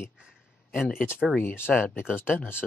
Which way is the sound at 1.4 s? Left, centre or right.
Left.